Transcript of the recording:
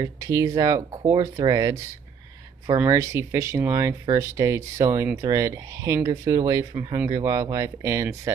Tease out core threads for emergency fishing line, first aid, sewing thread, hang your food away from hungry wildlife, and